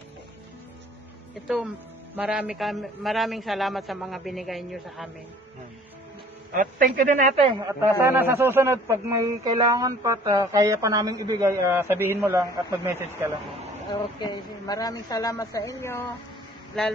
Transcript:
Ito, maraming salamat sa mga binigay niyo sa amin. At thank you din, ate. At sana sa susunod, pag may kailangan pa at kaya pa namin ibigay, sabihin mo lang at mag-message ka lang. Okay, maraming salamat sa inyo. Lalo